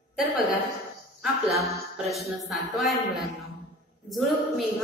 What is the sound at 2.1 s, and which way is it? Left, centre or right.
A man's voice, centre.